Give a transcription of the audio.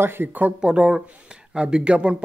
শিক্ষক পদৰ বিজ্ঞাপন।